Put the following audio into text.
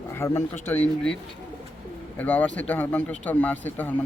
Hermann coaster inbreed, এর বাবার সাইডটা হারমান কোস্টার, মার সাইডটা হারমান।